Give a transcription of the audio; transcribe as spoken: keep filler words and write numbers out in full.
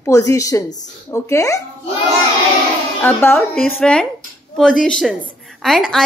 Positions. Okay? About different positions. And I.